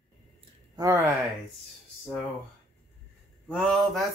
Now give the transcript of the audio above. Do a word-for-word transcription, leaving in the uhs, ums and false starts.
Alright, so, well, that's